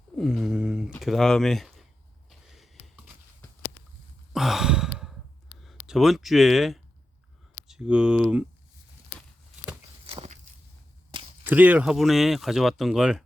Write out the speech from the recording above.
그 다음에 저번 주에 지금 드레일 화분에 가져왔던 걸.